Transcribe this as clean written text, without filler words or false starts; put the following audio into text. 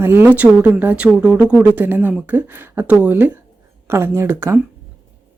നല്ല ചൂടുണ്ട്. ആ ചൂടോട് കൂടി തന്നെ നമുക്ക് ആ തോല് കളഞ്ഞെടുക്കാം.